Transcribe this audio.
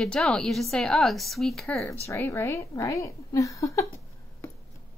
You don't. You just say, oh, sweet curves, right, right, right?